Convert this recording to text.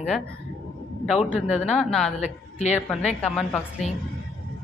Doubt இருந்ததுன்னா நான் அதில் கிளியர் பண்ணுறேன் கமெண்ட் பாக்ஸ்லேயும்.